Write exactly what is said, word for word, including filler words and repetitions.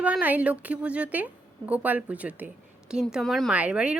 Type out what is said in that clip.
বানাই লক্ষ্মী পুজোতে, গোপাল পুজোতে, কিন্তু আমার মায়ের বাড়ির।